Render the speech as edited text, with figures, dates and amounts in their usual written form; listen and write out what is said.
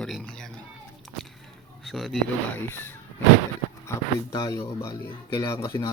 Rin. Ayan. So dito guys, upgrade tayo. Bali, kailangan kasi natin.